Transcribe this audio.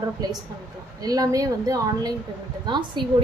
Place பண்ணிக்கலாம். எல்லாமே வந்து ஆன்லைன் பேமெண்ட்டு தான். சிஓடி.